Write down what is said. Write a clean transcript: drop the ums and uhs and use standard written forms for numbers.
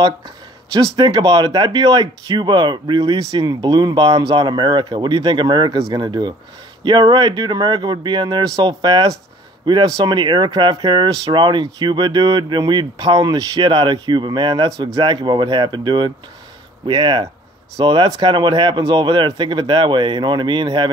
Just think about it. That'd be like Cuba releasing balloon bombs on America. What do you think America's going to do? Yeah, right, dude. America would be in there so fast. We'd have so many aircraft carriers surrounding Cuba, dude, and we'd pound the shit out of Cuba, man. That's exactly what would happen, dude. Yeah. So that's kind of what happens over there. Think of it that way, you know what I mean? Having